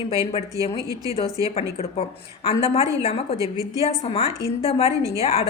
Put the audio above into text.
பயன்படுத்தியவும் இட்லி தோசையை பண்ணி கொடுப்போம். அந்த மாதிரி இல்லாமல் கொஞ்சம் வித்தியாசமாக இந்த மாதிரி நீங்கள் அடை.